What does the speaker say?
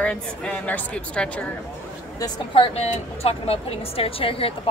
And our scoop stretcher. This compartment, we're talking about putting a stair chair here at the